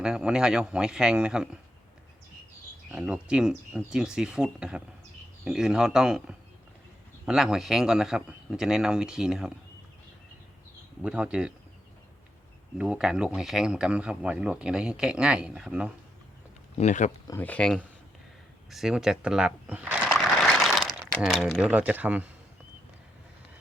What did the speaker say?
นะครับวันนี้เราจะเอาหอยแครงนะครับ ลวกจิ้มน้ำจิ้มซีฟู้ดนะครับ อื่นๆเราต้อง มาล้างหอยแครงก่อนนะครับ มันจะแนะนำวิธีนะครับ บุญเราจะ ดูการลวกหอยแครงเหมือนกันนะครับว่าจะลวกอย่างไรให้แกะง่ายนะครับเนาะ นี่นะครับหอยแครง ซื้อมาจากตลาด เดี๋ยวเราจะทำ